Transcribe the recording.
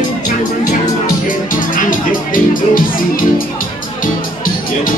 Time and time again, and yet them don't see. Yeah.